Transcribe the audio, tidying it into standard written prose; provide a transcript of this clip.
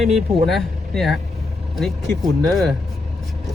ไม่มีผุนะเนี่ยฮะ อันนี้ขี้ฝุ่นเด้อ